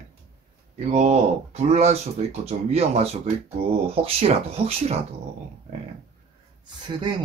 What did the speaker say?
이거 불날 수도 있고 좀 위험할 수도 있고 혹시라도 예. 스댕.